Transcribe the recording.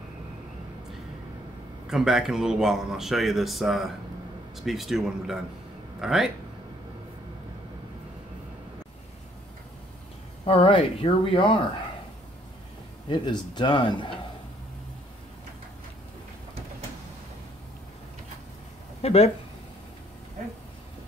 Come back in a little while and I'll show you this beef stew when we're done. All right? All right, here we are. It is done. Hey, babe. Hey.